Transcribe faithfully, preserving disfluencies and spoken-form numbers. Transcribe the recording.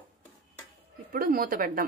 ఇప్పుడు మూత పెడదాం.